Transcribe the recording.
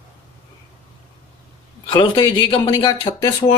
Hello दोस्तों, ये जी company का 36 वोल्ट।